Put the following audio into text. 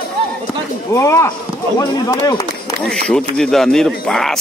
Boa! Boa, Danilo, valeu! Um chute de Danilo, passa.